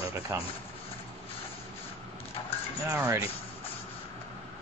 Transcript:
To come. Alrighty.